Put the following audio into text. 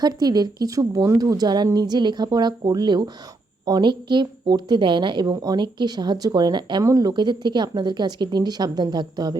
শিক্ষার্থীদের কিছু বন্ধু যারা নিজে লেখাপড়া করলেও অনেককে পড়তে দেয় না এবং অনেককে সাহায্য করে না, এমন লোকেদের থেকে আপনাদেরকে আজকের দিনটি সাবধান থাকতে হবে।